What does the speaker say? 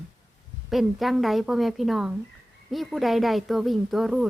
เป็นจังใดพ่อแม่พี่น้อง มีผู้ใดใดตัววิ่งตัวรูด